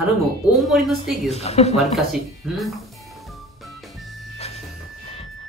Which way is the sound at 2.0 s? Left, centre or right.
Centre.